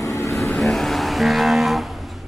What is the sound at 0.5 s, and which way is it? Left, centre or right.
Vehicle, centre.